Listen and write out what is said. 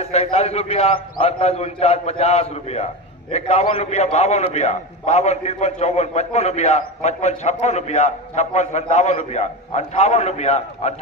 47 रुपया, 48, 49, 50 रुपया, 51 रुपया, 52 रुपया, 52, 53, 54, 55 रुपया, 55, 56 रुपया, 56, 57 रुपया, 58 रुपया।